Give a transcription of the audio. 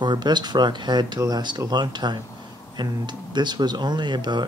For her best frock had to last a long time, and this was only about